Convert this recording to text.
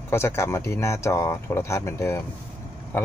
ก็จะกลับมาที่หน้าจอโทรทัศน์เหมือนเดิม